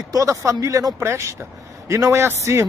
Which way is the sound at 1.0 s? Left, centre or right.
Right.